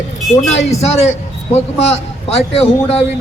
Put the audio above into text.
કોના ઈશારે પગમાં પાટે હુવડાવીને.